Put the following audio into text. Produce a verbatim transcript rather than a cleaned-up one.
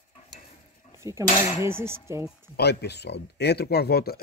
Fica mais resistente. Olha, pessoal, entra com a volta.